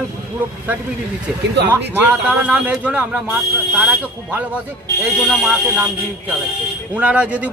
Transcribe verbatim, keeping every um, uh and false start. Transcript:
পুরো সার্টিফিকেট দিচ্ছে। কিন্তু মা তারা নাম, এই জন্য আমরা মা তারাকে খুব ভালোবাসি, এই জন্য মাকে নাম দিয়ে চালাচ্ছি। ওনারা যদি।